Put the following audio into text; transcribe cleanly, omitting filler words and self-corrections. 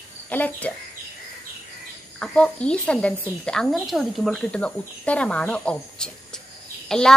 A letter. അപ്പോൾ ഈ സെൻറ്റൻസിൽ അങ്ങനെ ചോദിക്കുമ്പോൾ കിട്ടുന്ന ഉത്തരമാണ് ഒബ്ജക്റ്റ്. എല്ലാ